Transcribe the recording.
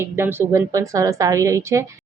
એકદમ સુગંધ પણ સરસ આવી રહી છે.